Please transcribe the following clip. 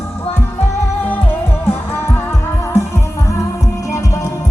วันเมื่ออายมาแนมเบิ่ง